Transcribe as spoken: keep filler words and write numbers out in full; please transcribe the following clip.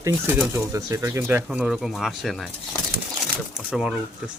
Season চলতেছে, এটা কিন্তু এখন ওরকম আসে নাই, এটা পশম আরও উঠতেছে।